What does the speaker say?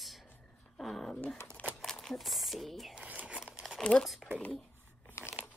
Let's see. It looks pretty.